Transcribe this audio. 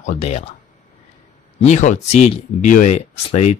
Odela. Njihov cilj bio je slediti.